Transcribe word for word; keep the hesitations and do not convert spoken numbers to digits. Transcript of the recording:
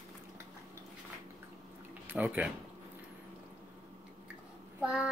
Okay. Wow.